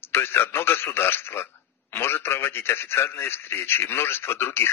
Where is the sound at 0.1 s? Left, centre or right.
Left.